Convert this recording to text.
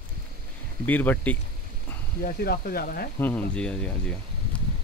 बीर भट्टी। ये ऐसी रास्ता जा रहा है। जी हाँ जी हाँ जी हाँ।